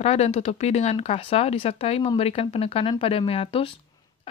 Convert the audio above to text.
Dan tutupi dengan kasa, disertai memberikan penekanan pada meatus.